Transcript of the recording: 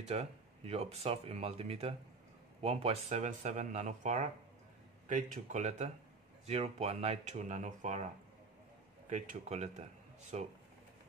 You observe in multimeter 1.77 nanofarad, gate to collector 0.92 nanofarad, gate to collector. So.